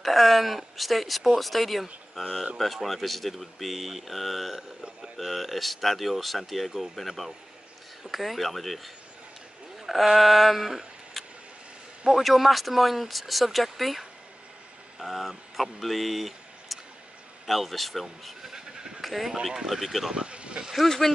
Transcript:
Sports stadium? Best one I visited would be Estadio Santiago Bernabeu. Okay. Real Madrid. What would your mastermind subject be? Probably Elvis films. Okay. I'd be good on that. Whose